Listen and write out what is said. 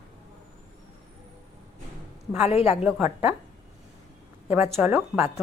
ভালোই লাগলো ঘরটা। এবার চলো বাথরুম।